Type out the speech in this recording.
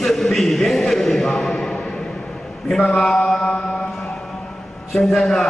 子里边这个地方，明白吗？现在呢？